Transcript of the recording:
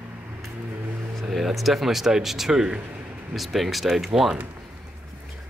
So yeah, that's definitely stage 2, this being stage 1.